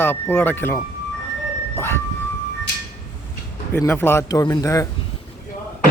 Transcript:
Tap അടയ്ക്കണം. പിന്നെ flat ടോമിന്റെ.